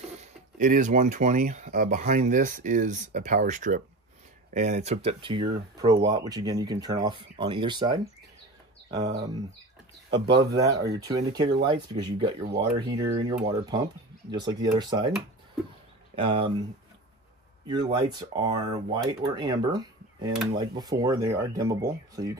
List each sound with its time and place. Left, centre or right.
0.2 s speech: right
16.2 s speech: centre
17.6 s speech: centre